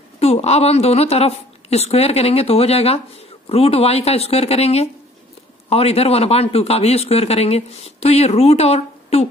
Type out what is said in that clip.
2। अब हम दोनों तरफ स्क्वायर करेंगे तो हो जाएगा रूट वाई का स्क्वायर करेंगे और इधर 1/2 का भी स्क्वायर करेंगे, तो ये रूट और 2।